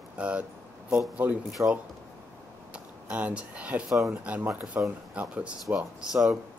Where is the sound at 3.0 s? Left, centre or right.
Centre.